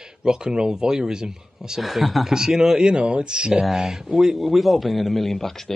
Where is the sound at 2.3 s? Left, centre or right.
Centre.